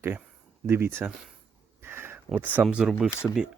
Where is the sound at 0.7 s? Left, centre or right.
Right.